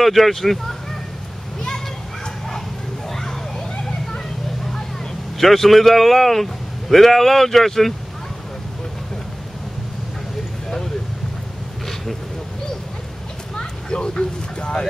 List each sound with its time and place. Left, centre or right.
0.0 s speech: centre
3.1 s vehicle: centre
5.4 s speech: centre
13.6 s a sound: left